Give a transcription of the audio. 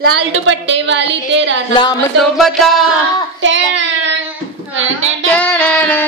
लाल दुपट्टे वाली तेरा नाम तो बता।